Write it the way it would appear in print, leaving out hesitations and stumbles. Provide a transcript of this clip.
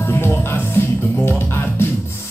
The more I see, the more I do.